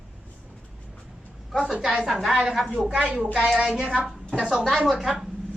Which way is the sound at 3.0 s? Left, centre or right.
Right.